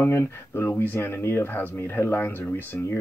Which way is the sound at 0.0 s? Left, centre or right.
Left.